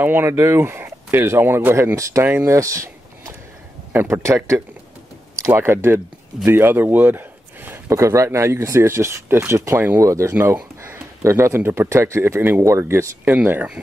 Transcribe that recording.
I want to do is I want to go ahead and stain this and protect it like I did the other wood, because right now you can see it's just plain wood. There's nothing to protect it if any water gets in there.